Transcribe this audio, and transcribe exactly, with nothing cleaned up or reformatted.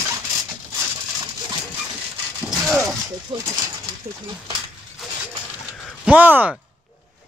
One.